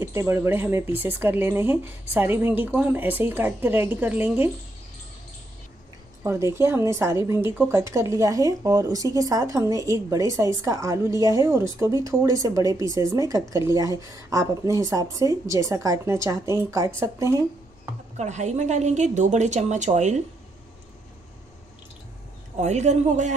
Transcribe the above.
इतने बड़े बड़े हमें पीसेस कर लेने हैं। सारी भिंडी को हम ऐसे ही काट के रेडी कर लेंगे। और देखिए हमने सारी भिंडी को कट कर लिया है और उसी के साथ हमने एक बड़े साइज़ का आलू लिया है और उसको भी थोड़े से बड़े पीसेस में कट कर लिया है। आप अपने हिसाब से जैसा काटना चाहते हैं काट सकते हैं। अब कढ़ाई में डालेंगे 2 बड़े चम्मच ऑयल। ऑयल गर्म हो गया।